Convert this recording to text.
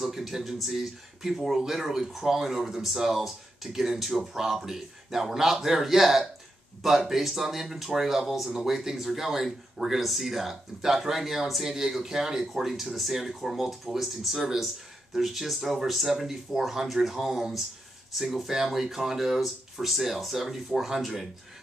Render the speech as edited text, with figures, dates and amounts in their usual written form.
Contingencies. People were literally crawling over themselves to get into a property. Now, we're not there yet, but based on the inventory levels and the way things are going, we're going to see that. In fact, right now in San Diego County, according to the Sandicor Multiple Listing Service, there's just over 7,400 homes, single family condos for sale, 7,400.